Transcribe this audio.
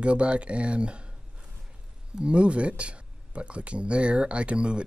Go back and move it by clicking there. I can move it.